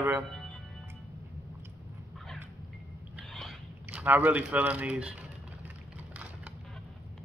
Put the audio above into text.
Not really feeling these.